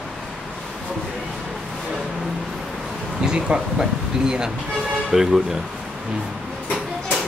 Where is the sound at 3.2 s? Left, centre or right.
Centre.